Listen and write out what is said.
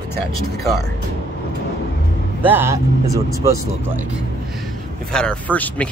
Attached to the car. That is what it's supposed to look like. We've had our first